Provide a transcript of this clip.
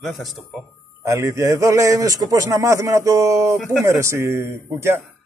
Δεν θα σου το πω. Αλήθεια. Εδώ λέει είμαι σκοπός να μάθουμε να το πούμε, ρε εσύ, Κούκια.